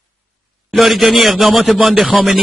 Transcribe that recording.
لاریجانی اقدامات باند خامنه‌ای.